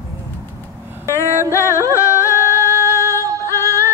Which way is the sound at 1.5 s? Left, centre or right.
Left.